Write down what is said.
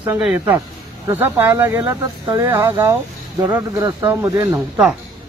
प्रसंग येतात. तसं पाहायला गेलं तर तळे हा गाव दरडग्रस्तामध्ये नव्हता.